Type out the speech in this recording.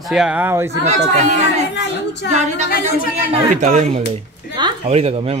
Sí, hoy sí me toca. Ahorita démosle. Ahorita tomemos.